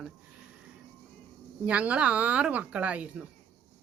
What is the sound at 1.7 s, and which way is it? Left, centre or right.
Speech, centre.